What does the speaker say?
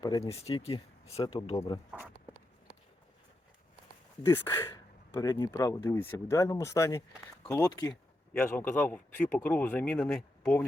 Передні стійки, все тут добре. Диск передній правий, дивіться, в ідеальному стані. Колодки, я ж вам казав, всі по кругу замінені повністю.